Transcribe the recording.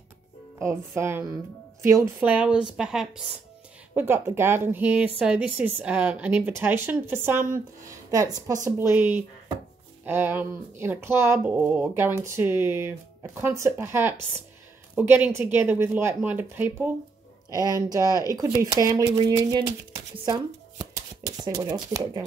of field flowers perhaps. We've got the garden here. So this is an invitation for some that's possibly in a club or going to a concert perhaps, or getting together with like-minded people. And it could be family reunion for some. Let's see what else we've got going.